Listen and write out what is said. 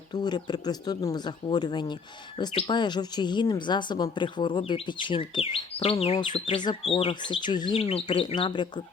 При простудному захворюванні, виступає жовчогінним засобом при хворобі печінки, проносу, при запорах, сечогінну при набряку.